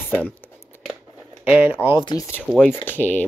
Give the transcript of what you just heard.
Awesome. And all of these toys came.